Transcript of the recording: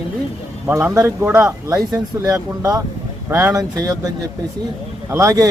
వాళ్ళందరికీ కూడా లైసెన్స్ లేకుండా ప్రయాణం చేయొద్దని చెప్పేసి, అలాగే.